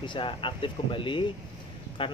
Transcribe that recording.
Bisa aktif kembali. Karena